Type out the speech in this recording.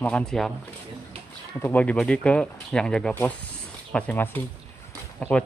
Makan siang untuk bagi-bagi ke yang jaga pos masing-masing. Nah,